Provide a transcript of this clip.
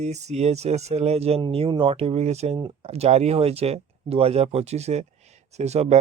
CHSL এ যে new notification জারি হয়েছে 2025-এ, সেসব।